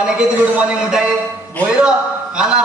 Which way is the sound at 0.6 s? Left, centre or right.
Centre.